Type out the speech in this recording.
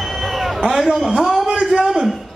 I don't, how many Germans?